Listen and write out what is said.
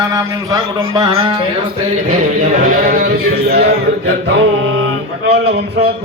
నామ్నీం సకుటుంబానాం Patolla వంశోద్భవ.